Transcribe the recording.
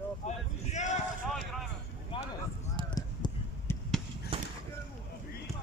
Давай, играй, бе.